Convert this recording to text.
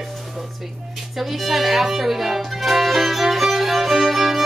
The Gold Suite. So each time after we go.